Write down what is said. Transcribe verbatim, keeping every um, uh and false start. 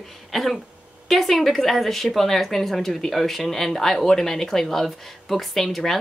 And I'm guessing because it has a ship on there, it's going to be something to do with the ocean, and I automatically love books themed around.